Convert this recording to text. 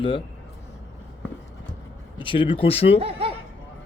İçeri bir koşu.